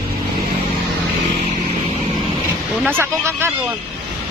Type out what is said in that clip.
Una sa ko kakaron.